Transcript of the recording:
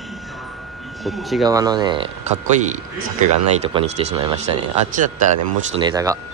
こっち側のね、かっこいい柵がないとこに来てしまいましたね。あっちだったらね、もうちょっとネタが。